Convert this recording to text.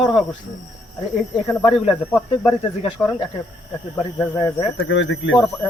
করছে। আর এখানে বাড়িগুলো আছে, প্রত্যেক বাড়িতে জিজ্ঞেস করেন, এক এক বাড়িতে যায় যায়। প্রত্যেকটা বাড়িতে ক্লেম আছে।